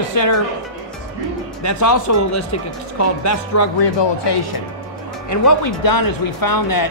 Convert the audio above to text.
Center that's also holistic. It's called Best Drug Rehabilitation. And what we've done is we found that